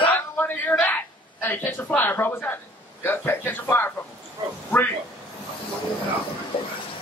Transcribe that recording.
I don't want to hear that. Hey, catch a flyer, bro. What's happening? Yeah, catch a flyer from him. Read.